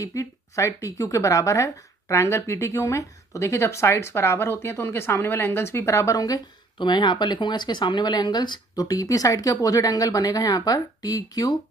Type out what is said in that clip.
TP side TQ के बराबर है ट्रायंगल PTQ में। तो देखिए जब साइड्स बराबर होती हैं तो उनके सामने वाले एंगल्स भी बराबर होंगे। तो मैं यहाँ पर लिखूंगा इसके सामने वाले एंगल्स, तो TP side के अपोजिट एंगल बनेगा यहाँ पर TQ।